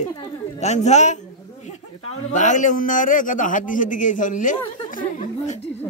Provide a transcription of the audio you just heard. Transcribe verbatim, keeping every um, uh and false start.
कान्छ बाघले हुन्न अरे, कता हात्ती साथी केही छ उनले।